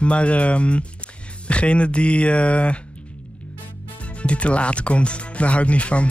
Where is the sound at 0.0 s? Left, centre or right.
Left.